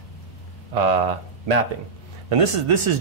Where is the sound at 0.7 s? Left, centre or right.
Right.